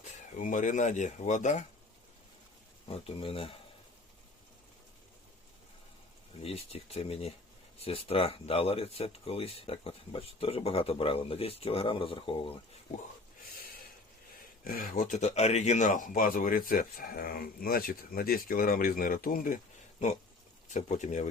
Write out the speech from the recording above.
В маринаді вода. От у мене листик, це мені сестра дала рецепт колись. Так от, бачите, теж багато брала, на 10 кілограм розраховували. Ух. Вот это оригинал, базовый рецепт. Значит, на 10 кілограм різної ротунди. Ну, це потім я.